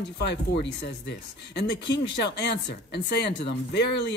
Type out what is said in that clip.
25:40 says this, "And the king shall answer and say unto them, Verily.